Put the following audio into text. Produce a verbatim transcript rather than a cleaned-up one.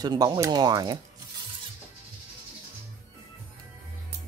Sơn bóng bên ngoài ấy.